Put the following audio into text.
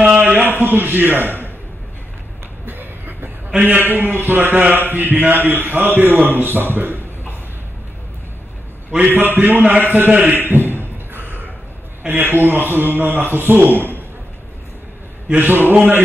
يرفض الجيران أن يكونوا شركاء في بناء الحاضر والمستقبل، ويفضلون عكس ذلك أن يكونوا خصوم يجرون.